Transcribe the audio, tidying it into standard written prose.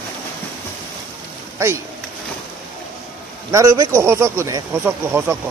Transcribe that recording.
はい。なるべく細くね、細く細く。